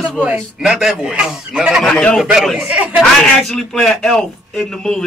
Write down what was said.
Voice. Not that voice. No, the better one. I actually play an elf in the movie.